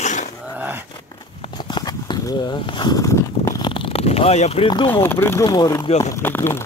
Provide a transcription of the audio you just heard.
Да. А, я придумал, ребята, придумал.